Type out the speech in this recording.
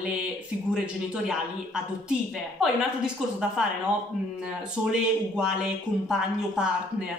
Le figure genitoriali adottive. Poi un altro discorso da fare, no? Sole uguale compagno, partner.